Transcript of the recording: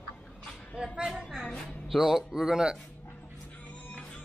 เปิดไฟข้างหน้านะ So we're gonna.